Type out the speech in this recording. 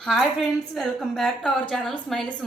Hi friends, welcome back to our channel Smiley.